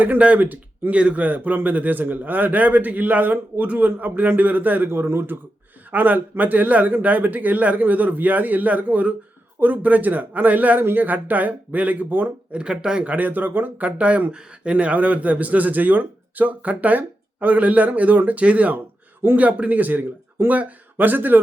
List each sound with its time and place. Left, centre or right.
0.3 s speech: right
4.9 s speech: right
5.9 s speech: right
12.5 s speech: centre
13.1 s a man's voice: right